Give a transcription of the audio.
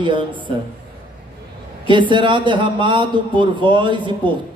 Aliança, que será derramado por vós e por